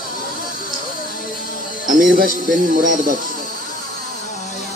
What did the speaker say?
Amir Bakhsh bin Murad Bakhsh.